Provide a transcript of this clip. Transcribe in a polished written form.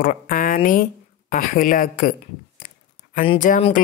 ഖുർആനി അഖ്ലാഖ്. അഞ്ചാം.